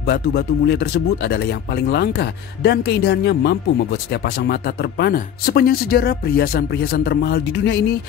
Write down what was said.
Batu-batu mulia tersebut adalah yang paling langka dan keindahannya mampu membuat setiap pasang mata terpana. Sepanjang sejarah, perhiasan-perhiasan termahal di dunia ini